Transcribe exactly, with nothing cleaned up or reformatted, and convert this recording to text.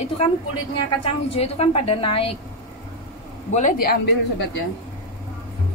Itu kan kulitnya kacang hijau itu kan pada naik. Boleh diambil sobat ya.